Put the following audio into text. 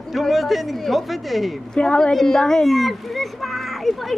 Du musst den Kopf hinterheben. Wir arbeiten dahin. Das war.